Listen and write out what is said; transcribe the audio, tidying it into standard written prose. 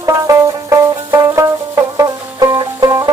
(no speech)